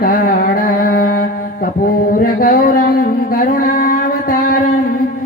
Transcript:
કપૂર ગૌરમ કરુણાવતારમ.